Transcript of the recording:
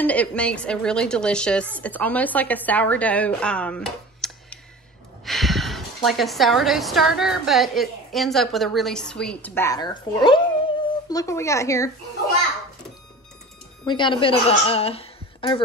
It makes a really delicious, it's almost like a sourdough, starter, but it ends up with a really sweet batter for, ooh, look what we got here. Oh, wow. We got a bit of a over.